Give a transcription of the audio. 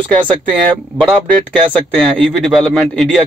कह सकते हैं, बड़ा अपडेट कह सकते हैं ईवी डेवलपमेंट इंडिया।